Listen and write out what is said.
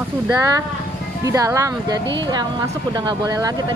Sudah di dalam, jadi yang masuk udah nggak boleh lagi. Tadi.